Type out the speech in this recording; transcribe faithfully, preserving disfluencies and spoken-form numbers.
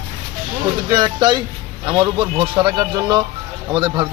প্রতিক্রিয়া একটাই, আমার উপর ভরসা রাখার জন্য আমাদের ভারতীয়।